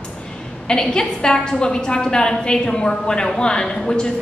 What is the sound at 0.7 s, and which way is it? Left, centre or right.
A woman's voice, centre.